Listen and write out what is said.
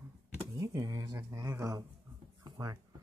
You.